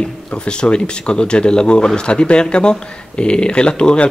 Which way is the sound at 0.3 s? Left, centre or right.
Left.